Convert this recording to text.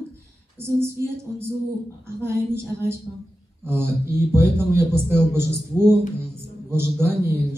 Sonst wird und so war er nicht erreichbar. И поэтому я поставил божество в ожидании,